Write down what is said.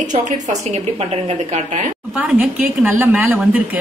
Chocolate frosting எப்படி பண்றதுங்கிறது காட்டுறேன். பாருங்க, கேக் நல்லா மேல வந்திருக்கு.